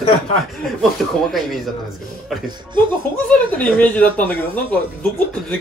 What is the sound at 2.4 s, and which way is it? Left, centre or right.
Speech, centre.